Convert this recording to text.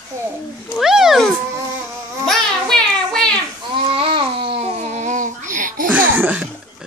Woo!